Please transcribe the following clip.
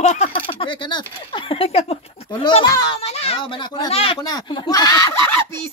Eh, kanat. Tulo. Tulo, mana. Ah, mana ko na, mana ko na. Wah!